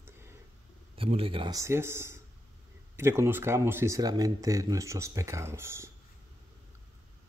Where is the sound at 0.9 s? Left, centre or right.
Right.